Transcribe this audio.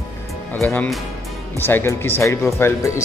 अगर हम साइकिल की साइड प्रोफाइल पे इस